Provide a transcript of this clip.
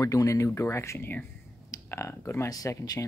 We're doing a new direction here. Go to my second channel.